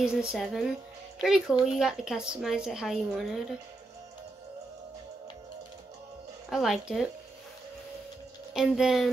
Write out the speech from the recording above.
Season 7. Pretty cool. You got to customize it how you wanted. I liked it. And then